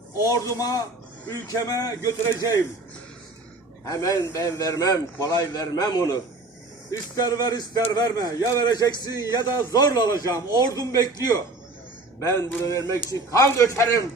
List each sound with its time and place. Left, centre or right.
0.3 s speech: left
3.8 s speech: left
7.2 s music: left
7.9 s speech: left
9.3 s a man's voice: left